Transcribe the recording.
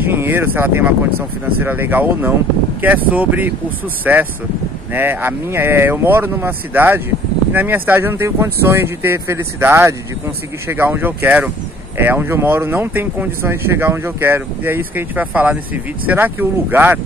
Dinheiro, se ela tem uma condição financeira legal ou não, que é sobre o sucesso, né? Eu moro numa cidade e na minha cidade eu não tenho condições de ter felicidade, de conseguir chegar onde eu quero. Onde eu moro não tem condições de chegar onde eu quero. E é isso que a gente vai falar nesse vídeo. Será que o lugar